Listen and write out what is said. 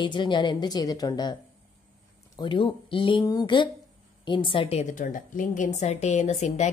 പേജിൽ ഞാൻ എന്ത് ചെയ്തിട്ടുണ്ട്? ഒരു ലിങ്ക് ഇൻസേർട്ട് ചെയ്തിട്ടുണ്ട്. ലിങ്ക് ഇൻസേർട്ട് ചെയ്യുന്ന സിന്റാക്സ്.